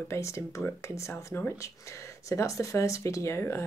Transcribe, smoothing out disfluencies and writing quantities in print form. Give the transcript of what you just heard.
We're based in Brook in South Norwich. So that's the first video.